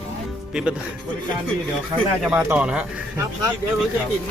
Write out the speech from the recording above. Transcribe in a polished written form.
ปิดประตู บริการดีเดี๋ยวครั้งหน้าจะมาต่อนะฮะ ครับครับเดี๋ยวผมจะปิด